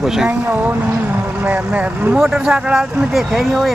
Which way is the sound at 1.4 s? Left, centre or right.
Right.